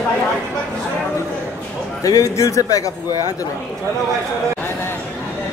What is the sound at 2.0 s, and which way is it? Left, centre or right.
A man's voice, left.